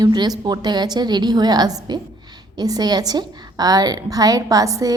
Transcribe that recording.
Dress পরতে গেছে, ready হয়ে আসবে, এসে গেছে। আর ভাইয়ের পাশে।